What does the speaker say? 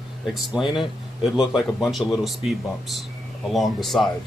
Explain it, it looked like a bunch of little speed bumps along the side.